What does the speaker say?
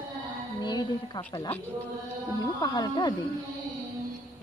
මේ විදිහට කපලා මෙහෙම පහළට අදින්න.